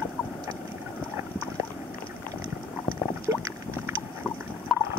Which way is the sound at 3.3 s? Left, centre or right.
Right.